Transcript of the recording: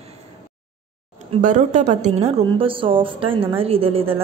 பரோட்டா பார்த்திங்கன்னா ரொம்ப சாஃப்டாக இந்த மாதிரி இதழ் இதழாக.